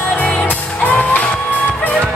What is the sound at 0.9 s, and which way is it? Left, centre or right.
Music, left.